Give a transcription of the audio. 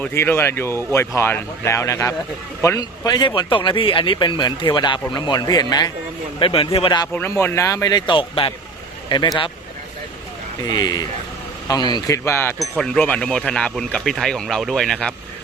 ที่ร่วมกันอยู่อวยพรแล้วนะครับฝนไม่ใช่ฝนตกนะพี่ อันนี้เป็นเหมือนเทวดาพรมน้ำมนต์พี่เห็นไหมเป็นเหมือนเทวดาพรมน้ำมนต์นะ ไม่ได้ตกแบบเห็นไหมครับ นี่ ต้องคิดว่าทุกคนร่วมอนุโมทนาบุญกับพี่ไทยของเราด้วยนะครับ